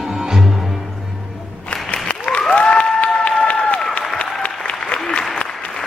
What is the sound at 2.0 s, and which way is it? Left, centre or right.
Applause, left.